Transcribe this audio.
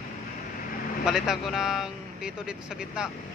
Palitan ko ng pito dito sa gitna.